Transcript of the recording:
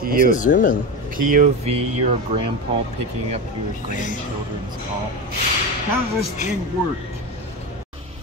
What's it zoom in? POV, your grandpa picking up your grandchildren's call. How does this thing work?